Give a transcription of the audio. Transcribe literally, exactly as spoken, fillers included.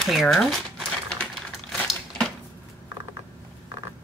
Here.